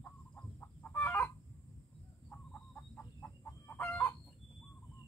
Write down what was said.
(no speech)